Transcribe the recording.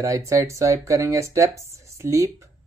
Right side swipe करेंगे, steps, sleep.